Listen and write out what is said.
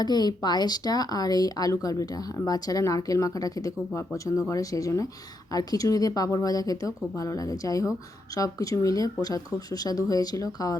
এই পায়েসটা আর এই আলু কাবলিটা বাচ্চারা নারকেল মাখাটা খেতে খুব পছন্দ করে সেই জন্য। আর খিচুড়ি দিয়ে পাঁপড় ভাজা খেতেও খুব ভালো লাগে। যাই হোক, সব কিছু মিলিয়ে প্রসাদ খুব সুস্বাদু হয়েছিল খাওয়া।